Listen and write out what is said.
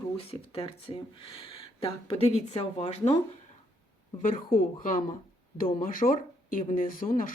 Русі в терцію. Так, подивіться уважно. Вверху гама до мажор і внизу на